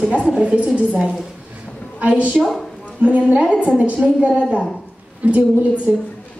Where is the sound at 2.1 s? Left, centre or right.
Right.